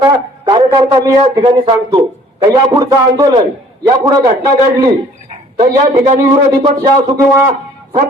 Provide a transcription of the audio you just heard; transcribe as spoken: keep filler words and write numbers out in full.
कार्यकर्ता मी या ठिकाणी सांगतो का यापुढचं आंदोलन, यापुढे घटना घडली तर या ठिकाणी विरोधी पक्ष असो किंवा.